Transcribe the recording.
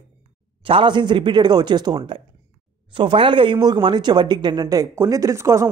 చాలా సీన్స్ రిపీటెడ్గా వచ్చేస్తూ ఉంటాయి. సో ఫైనల్గా ఈ మూవీకి మనం ఇచ్చే వర్డిక్ట్ ఏంటంటే కొన్ని థ్రిల్స్ కోసం.